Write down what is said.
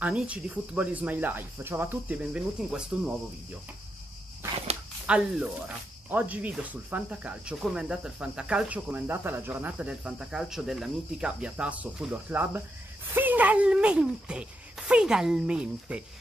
Amici di Football is My Life, ciao a tutti e benvenuti in questo nuovo video. Allora, oggi video sul fantacalcio, come è andata il fantacalcio, come è andata la giornata del fantacalcio della mitica Via Tasso Football Club. Finalmente, finalmente!